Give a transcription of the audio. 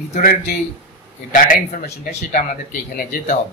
ভিতরের যেই ডাটা ইনফরমেশনটা সেটা আমাদেরকে এখানে যেতে হবে।